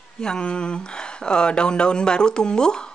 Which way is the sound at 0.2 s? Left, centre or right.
Centre.